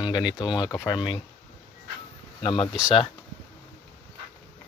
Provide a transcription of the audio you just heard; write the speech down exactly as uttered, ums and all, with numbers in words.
Ganito mga ka-farming na mag-isa.